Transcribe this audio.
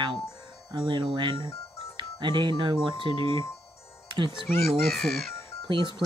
Out a little and I didn't know what to do. It's been awful. Please, please.